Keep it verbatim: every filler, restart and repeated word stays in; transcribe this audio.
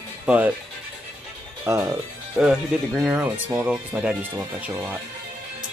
But, uh, uh, who did the Green Arrow in Smallville? Because my dad used to love that show a lot.